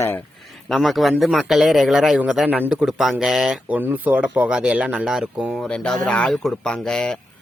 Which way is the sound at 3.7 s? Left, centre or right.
Right.